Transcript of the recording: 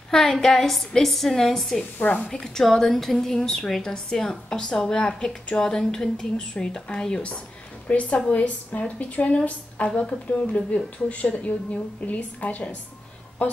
Hi guys, this is Nancy from PickJordan23.cn. Also, we are PickJordan23.ius. Please sub with my YouTube channels. I welcome to review to show you new release items.